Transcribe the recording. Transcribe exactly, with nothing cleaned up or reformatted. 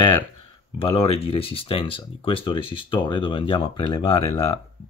Per valore di resistenza di questo resistore, dove andiamo a prelevare la